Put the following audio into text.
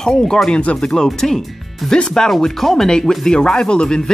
Whole Guardians of the Globe team. This battle would culminate with the arrival of